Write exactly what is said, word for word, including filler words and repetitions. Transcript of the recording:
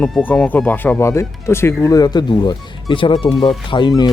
পোকামাকড় বাসা বাঁধে, তো সেগুলো যাতে দূর হয়। এছাড়া তোমরা থাইমের।